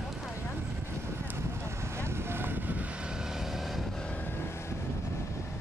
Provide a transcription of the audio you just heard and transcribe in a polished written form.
Hoja de ancho.